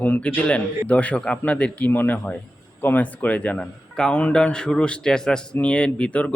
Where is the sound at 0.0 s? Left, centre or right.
Left.